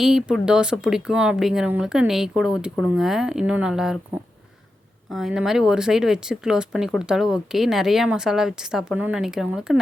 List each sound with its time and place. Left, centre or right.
0.0 s speech: centre
5.1 s speech: centre